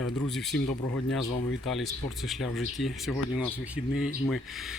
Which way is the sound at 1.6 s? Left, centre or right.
Centre.